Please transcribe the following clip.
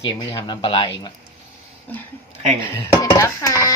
เกมไม่ได้ทำน้ำปลาร้าเองละ แข่ง เสร็จแล้วค่ะ